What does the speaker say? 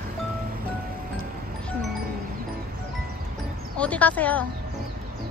어디 가세요?